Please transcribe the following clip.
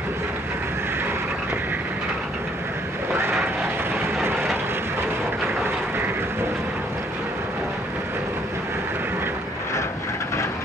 (no speech)